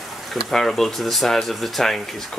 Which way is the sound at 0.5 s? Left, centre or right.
Centre.